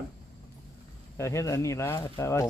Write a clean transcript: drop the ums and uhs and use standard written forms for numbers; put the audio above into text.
ก็เฮ็ดอันนี้ละ แต่ว่า